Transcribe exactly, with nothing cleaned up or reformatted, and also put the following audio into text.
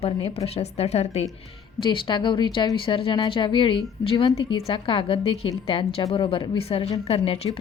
वापरणे प्रशस्त ठरते. ज्येष्ठा गौरीच्या विसर्जनाच्या वेळी जिवंतिकीचा कागद देखील त्यांच्याबरोबर विसर्जन करण्याची.